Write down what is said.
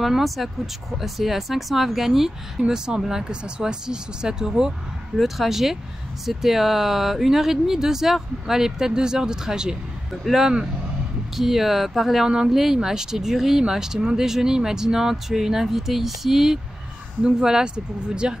Normalement, ça coûte, je crois, c'est à 500 afghanis, il me semble, hein, que ça soit 6 ou 7 euros le trajet. C'était 1h30, 2 heures, allez, peut-être 2 heures de trajet. L'homme qui parlait en anglais, il m'a acheté du riz, il m'a acheté mon déjeuner, il m'a dit non, tu es une invitée ici. Donc voilà, c'était pour vous dire.